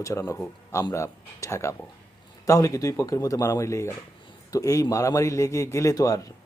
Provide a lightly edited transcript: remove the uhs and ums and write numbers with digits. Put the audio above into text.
চালানো হোক, আমরা ঠেকাবো। তাহলে কি দুই পক্ষের মধ্যে মারামারি লেগে গেল। তো এই মারামারি লেগে গেলে তো আর